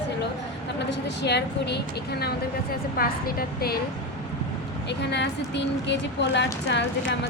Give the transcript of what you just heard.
ছিল, আপনাদের সাথে শেয়ার করি। এখানে আমাদের কাছে আছে 5 লিটার তেল, এখানে আছে 3 কেজি পোলার চাল, যেটা আমাদের।